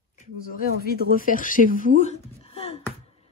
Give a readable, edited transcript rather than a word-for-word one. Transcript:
Que vous aurez envie de refaire chez vous.